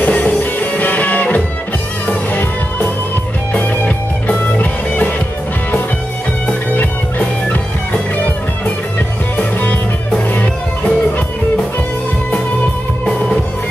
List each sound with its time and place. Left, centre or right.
0.0 s music: left
6.7 s music: left
9.4 s music: left